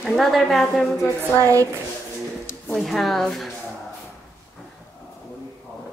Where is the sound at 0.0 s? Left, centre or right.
Centre.